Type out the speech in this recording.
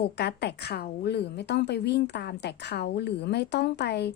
กัสแต่เขาหรือไม่ต้องไปวิ่งตามแต่เขาหรือไม่ต้องไป